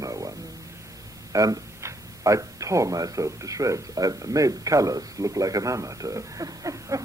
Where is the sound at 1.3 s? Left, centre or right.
Right.